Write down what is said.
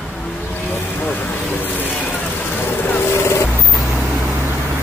Možemo.